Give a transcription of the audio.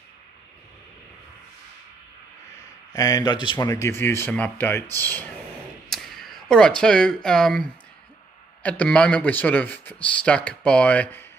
And I just want to give you some updates. All right, so at the moment we're sort of stuck by